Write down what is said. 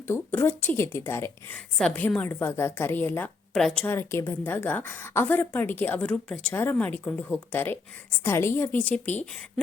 ರೊಚ್ಚಿಗೆದ್ದಿದ್ದಾರೆ. ಸಭೆ ಮಾಡುವಾಗ ಕರೆಯಲ್ಲ, ಪ್ರಚಾರಕ್ಕೆ ಬಂದಾಗ ಅವರ ಪಾಡಿಗೆ ಅವರು ಪ್ರಚಾರ ಮಾಡಿಕೊಂಡು ಹೋಗ್ತಾರೆ. ಸ್ಥಳೀಯ ಬಿಜೆಪಿ.